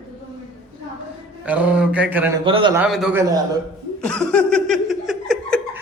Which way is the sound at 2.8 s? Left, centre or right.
Centre.